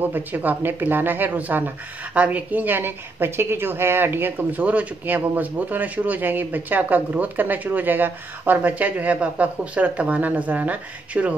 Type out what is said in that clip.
वो बच्चे को आपने पिलाना है रोज़ाना। आप यकीन जानें बच्चे की जो है हड्डियाँ कमज़ोर हो चुकी हैं वो मजबूत होना शुरू हो जाएंगी, बच्चा आपका ग्रोथ करना शुरू हो जाएगा और बच्चा जो है अब आपका खूबसूरत तवाना नज़र आना शुरू हो।